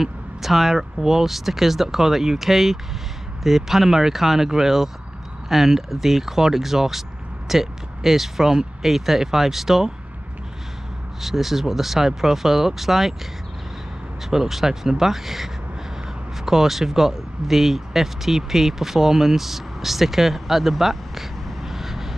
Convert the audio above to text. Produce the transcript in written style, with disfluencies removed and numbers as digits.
Tyrewallstickers.co.uk. The Panamericana grille and the quad exhaust tip is from A35 store. So this is what the side profile looks like. This is what it looks like from the back. Of course, we've got the FTP Performance sticker at the back.